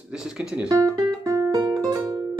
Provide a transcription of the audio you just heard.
This is continuous.